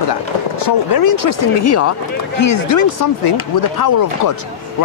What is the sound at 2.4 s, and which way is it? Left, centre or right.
Speech, left.